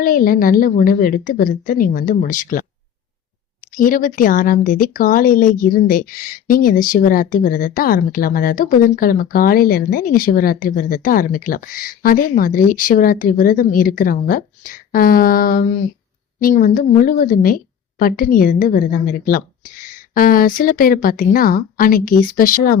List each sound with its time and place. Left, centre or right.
0.0 s speech: left